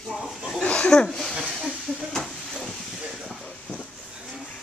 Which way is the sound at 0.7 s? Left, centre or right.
Left.